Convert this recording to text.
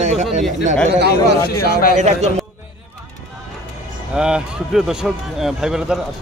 এটা একজন। সুপ্রিয় দর্শক ভাই ব্রাদার।